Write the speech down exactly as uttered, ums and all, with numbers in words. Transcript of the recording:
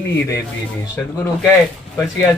રે બીની. સદગુરુ કહે પછી આ.